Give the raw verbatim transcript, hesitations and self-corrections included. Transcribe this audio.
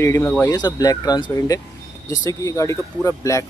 Radium लगवाई है, सब ब्लैक ट्रांसपेरेंट है, जिससे कि ये गाड़ी का पूरा ब्लैक।